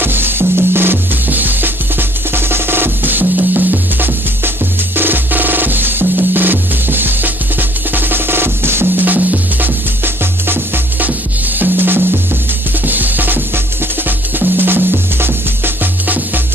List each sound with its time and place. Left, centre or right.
0.0 s music: right
9.0 s music: right
11.5 s drum: right
12.8 s music: right